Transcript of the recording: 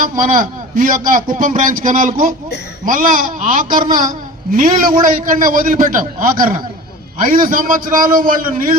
మన ఈ యొక్క కుప్పం బ్రాంచ్ కెనాల్ కు మళ్ళా ఆఖరణ నీళ్లు కూడా ఇక్కడనే వదిలిపెట్టాం. ఆఖరణ 5 సంవత్సరాలు వాళ్ళు నీళ్లు.